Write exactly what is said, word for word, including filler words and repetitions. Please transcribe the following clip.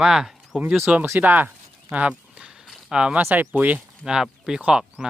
มาผมอยู่สวนบักซิดานะครับ อ่ามาใส่ปุ๋ยนะครับปุ๋ยคอกนะ